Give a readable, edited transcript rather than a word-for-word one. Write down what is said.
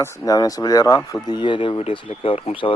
ഞാൻ സുബിലിയറ. പുതിയൊരു വീഡിയോസിലേക്ക് അവർക്കും സ്വാഗതം.